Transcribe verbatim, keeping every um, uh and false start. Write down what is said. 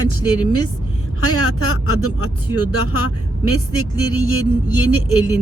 Gençlerimiz hayata adım atıyor. Daha meslekleri yeni, yeni elinde.